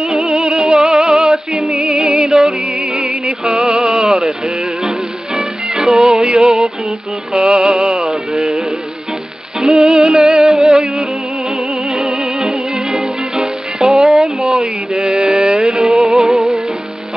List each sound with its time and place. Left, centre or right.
0.0 s music: centre
2.9 s music: centre
5.4 s music: right
7.3 s music: right
9.6 s music: centre
10.4 s music: centre
11.9 s music: right
12.3 s music: centre
13.9 s a sound: centre
15.0 s music: centre